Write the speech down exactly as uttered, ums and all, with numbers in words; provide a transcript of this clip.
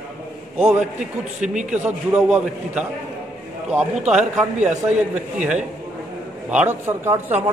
वो व्यक्ति खुद सिमी के साथ जुड़ा हुआ व्यक्ति था। तो अबू ताहिर खान भी ऐसा ही एक व्यक्ति है। भारत सरकार से हमारा।